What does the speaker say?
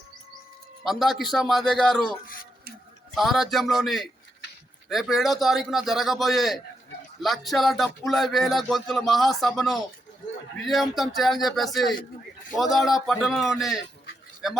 మందకృష్ణ మాదిగ గారు సారథ్యంలోని రేపు 7వ తారీఖున జరగబోయే లక్షల డప్పుల వేల గొంతుల మహాసభను విజయవంతం చేయాలని చెప్పేసి కోదాడ పట్టణంలోని.